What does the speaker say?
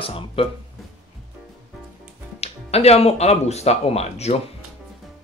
Samp. Andiamo alla busta omaggio.